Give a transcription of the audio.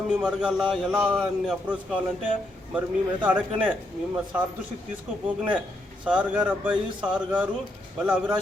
మేము అడగాల, ఎలా అప్రోచ్ కావాలంటే మరి మేమైతే అడగకనే, మేము సార్ దృష్టికి తీసుకోపోకనే సార్ గారు అబ్బాయి సార్ గారు మళ్ళీ అవిరాజ్.